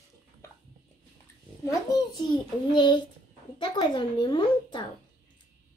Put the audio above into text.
Смотрите, у меня есть такой мимонтал.